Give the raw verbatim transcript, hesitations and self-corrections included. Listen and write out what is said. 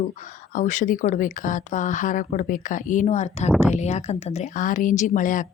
ಔಷಧಿ ಕೊಡಬೇಕಾ ಅಥವಾ ಆಹಾರ ಕೊಡಬೇಕಾ ಏನೂ ಅರ್ಥ ಆಗ್ತಾ ಇಲ್ಲ. ಯಾಕಂತಂದರೆ ಆ ರೇಂಜಿಗೆ ಮಳೆ ಆಗ್ತಾ.